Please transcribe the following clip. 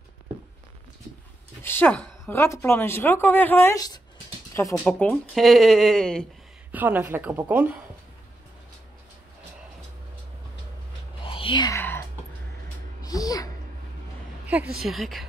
Zo, rattenplan is er ook alweer geweest. Ik ga even op het balkon. Hey, ga even lekker op het balkon. Ja. Ja. Kijk, dat zeg ik.